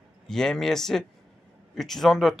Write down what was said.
YM'si 314.